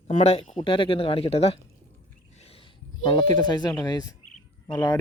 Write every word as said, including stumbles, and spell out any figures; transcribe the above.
നമ്മുടെ കൂട്ടുകാരൊക്കെ ഒന്ന് കാണിക്കട്ടെ. ഇതാ വള്ളത്തിന്റെ സൈസ് കണ്ടോ ഗൈസ്, നല്ല.